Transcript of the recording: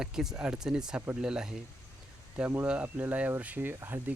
नक्कीच अडचणीत सापडलेला आहे. त्यामुळं आपल्याला यावर्षी हळदी.